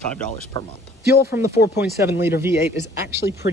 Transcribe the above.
$5 per month. Fuel from the 4.7 liter V8 is actually pretty